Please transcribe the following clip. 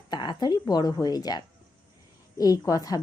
তাড়াতাড়ি বড় হয়ে যাক। এই কথা।